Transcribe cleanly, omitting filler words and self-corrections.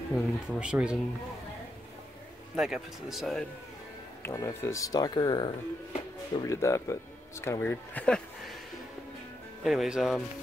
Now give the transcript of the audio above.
And for some reason, that got put to the side. I don't know if it's Stocker or whoever did that, but it's kind of weird. Anyways,